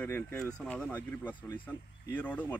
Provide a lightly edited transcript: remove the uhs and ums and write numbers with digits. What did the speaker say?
K Viswanathan, agri plus solution, Erode.